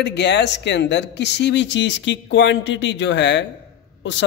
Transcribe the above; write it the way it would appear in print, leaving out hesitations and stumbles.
Gas के अंदर किसी भी चीज़ की क्वांटिटी जो है वो।